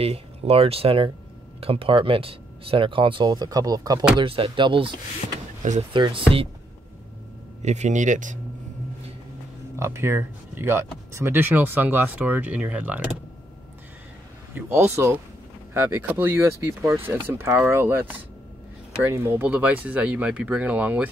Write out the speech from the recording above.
A large center compartment, center console with a couple of cup holders that doubles as a third seat if you need it. Up here, you got some additional sunglass storage in your headliner. You also have a couple of USB ports and some power outlets for any mobile devices that you might be bringing along with.